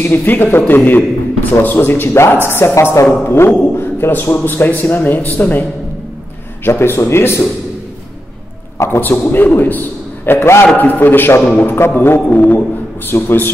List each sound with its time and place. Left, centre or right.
0.0 s speech: left
0.3 s a man's voice: left
6.6 s speech: left
8.7 s a man's voice: left
9.3 s a man's voice: left
12.3 s speech: left
12.5 s a man's voice: left